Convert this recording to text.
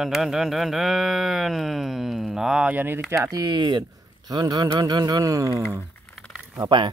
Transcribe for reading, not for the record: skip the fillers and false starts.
នននននអយ៉ានេះទៅចាក់ទៀតនននននអប៉ា។